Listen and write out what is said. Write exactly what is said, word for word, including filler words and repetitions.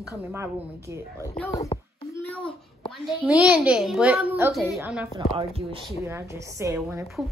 Come in my room and get like. No, no. One day. Landon, but okay, I'm not gonna argue with you. I just said when it poop.